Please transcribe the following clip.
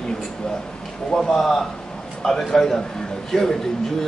においては、オバマ・安倍会談というのは極めて重要。